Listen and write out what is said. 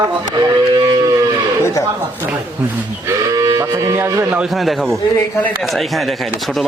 বাচ্চাকে নিয়ে আসবেন না ওইখানে দেখাবো? আচ্ছা, এইখানে দেখাই দিই ছোট।